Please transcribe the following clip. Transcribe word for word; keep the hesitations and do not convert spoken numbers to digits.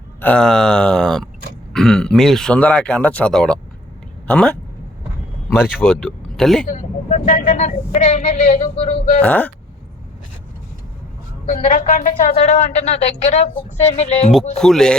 ఆ, మీరు సుందరాకాండ చదవడం అమ్మా మర్చిపోవద్దు తల్లి. సుందరకాండ అంటే నా దగ్గర ఏమీ లేదు గురువు గారు. ఆ? సుందరకాండ చదవడం అంటే నా దగ్గర బుక్స్ ఏమీ లేవు. బుక్కులే.